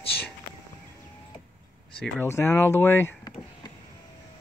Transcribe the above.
Seat rails down all the way.